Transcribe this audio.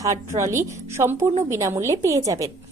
Trolley সম্পূর্ণ বিনামূল্যে পেয়ে যাবেন।